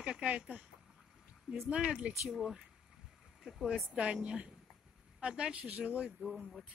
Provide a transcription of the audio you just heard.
Какая-то, не знаю для чего, какое здание. А дальше жилой дом. Вот.